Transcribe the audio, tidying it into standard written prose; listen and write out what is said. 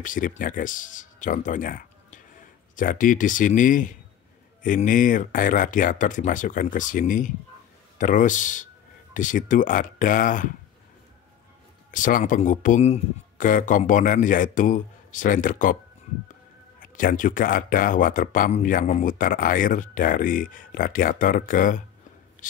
Siripnya guys, contohnya. Jadi di sini ini air radiator dimasukkan ke sini, terus di situ ada selang penghubung ke komponen yaitu silinder kop, dan juga ada water pump yang memutar air dari radiator ke.